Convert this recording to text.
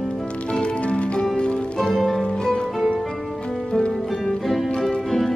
(no speech)